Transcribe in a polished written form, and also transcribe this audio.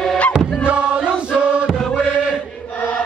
Nda lungsu de wi.